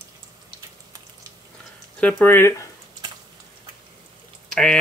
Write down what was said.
Separate it.